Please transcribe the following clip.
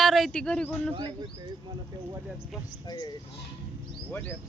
अरे ती घरी कोण नसले की. मला त्या वड्यात बसता येईना वड्यात.